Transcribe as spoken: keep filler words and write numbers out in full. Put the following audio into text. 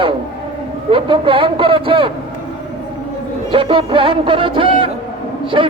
উদ্যোগ গ্রহণ করেছে, যেটুক গ্রহণ করেছে সেই।